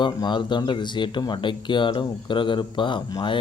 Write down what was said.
மார்த்தாண்ட திசையெட்டும் அடக்கியாளும் உக்கிரகருப்பா மாய.